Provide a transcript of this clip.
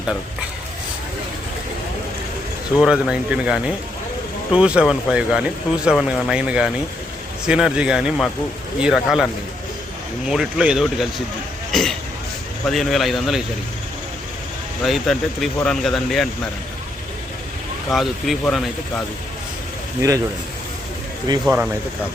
అంటారు. సూరజ్ 19 కానీ, 275 కానీ, 279 కానీ, సినర్జీ కానీ మాకు ఈ రకాలన్నీ ఈ మూడిట్లో ఏదో ఒకటి కలిసిద్ది. 15,500 వేశారు. రైతు అంటే 341 కదండి అంటున్నారంట. కాదు, 341 అయితే కాదు. మీరే చూడండి, 341 అయితే కాదు.